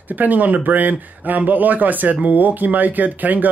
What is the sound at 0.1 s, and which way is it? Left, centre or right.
Speech, right.